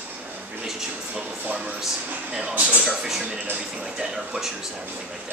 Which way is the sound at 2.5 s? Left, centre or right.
Right.